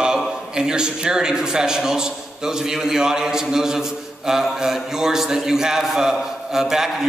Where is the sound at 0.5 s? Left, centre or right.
Centre.